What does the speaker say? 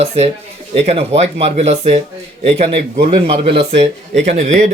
আছে, এখানে white marble আছে, এখানে গোল্ডেন মার্বেল আছে, এখানে রেড।